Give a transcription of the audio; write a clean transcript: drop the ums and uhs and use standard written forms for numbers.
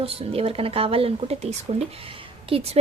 వస్తుంది. ఎవరికైనా కావాలనుకుంటే తీసుకోండి. కిడ్స్.